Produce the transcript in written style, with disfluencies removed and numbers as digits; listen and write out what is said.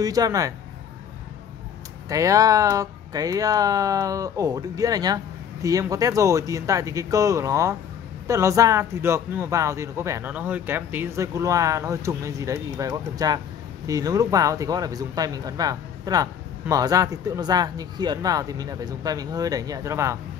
Ý cho em này, cái ổ đựng đĩa này nhá, thì em có test rồi, thì hiện tại thì cái cơ của nó, tức là nó ra thì được nhưng mà vào thì nó có vẻ nó hơi kém tí, dây cu loa nó hơi trùng hay gì đấy thì về có kiểm tra. Thì nếu lúc vào thì các bạn lại phải dùng tay mình ấn vào, tức là mở ra thì tự nó ra, nhưng khi ấn vào thì mình lại phải dùng tay mình hơi đẩy nhẹ cho nó vào.